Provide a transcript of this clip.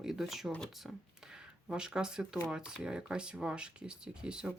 І до чого це? Важка ситуація, якась важкість, якісь.